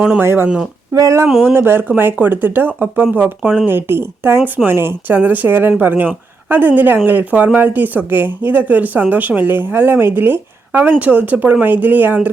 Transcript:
പോപ്കോണുമായി വന്നു. വെള്ളം 3 പേർക്കുമായി കൊടുത്തിട്ട് ഒപ്പം പോപ്കോണും നീട്ടി. Thanks മോനെ, ചന്ദ്രശേഖരൻ പറഞ്ഞു. അതെന്തിനാ അങ്കിൾ ഫോർമാലിറ്റീസൊക്കെ? ഇതൊക്കെ ഒരു സന്തോഷമല്ലേ, അല്ല മൈഥിലി? അവൻ ചോദിച്ചപ്പോൾ മൈഥിലി.